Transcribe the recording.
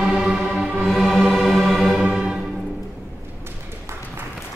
(no speech)